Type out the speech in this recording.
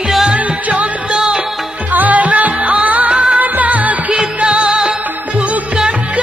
Dan contoh anak-anak kita bukan.